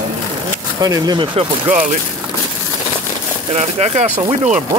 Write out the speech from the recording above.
Honey, lemon, pepper, garlic. And I got some, we doing brunch.